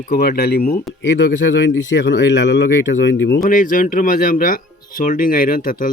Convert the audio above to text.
Cover ডালিমু। এই দগেসা joint দিছি, এখন এই লালের লগে এটা জয়েন্ট দিমু। এখন এই জয়েন্টের মাঝে আমরা সোল্ডিং আয়রন তাতাল।